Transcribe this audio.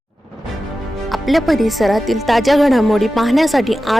आपल्या परिसरातील ताज्या घडामोडी पाहण्यासाठी.